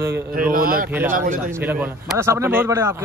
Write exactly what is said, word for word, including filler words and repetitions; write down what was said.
Role, ठेला ठेला खोलना। मतलब सपने बहुत बड़े आपके।